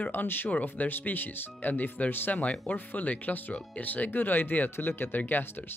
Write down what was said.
You're unsure of their species and if they're semi or fully claustral, it's a good idea to look at their gasters.